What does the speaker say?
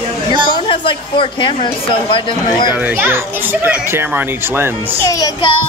Your phone has like 4 cameras, so why doesn't it work? You got to get a camera on each lens. Here you go.